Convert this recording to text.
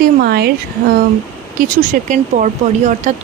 মায়ের কিছু সেকেন্ড পরপরই, অর্থাৎ।